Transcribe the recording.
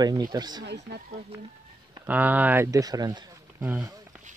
Meters. No, it's not for him. Ah, different.